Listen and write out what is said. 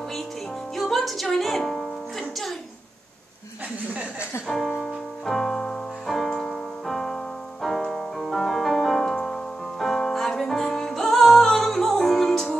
Weepy. You'll want to join in, but don't. I remember the moment.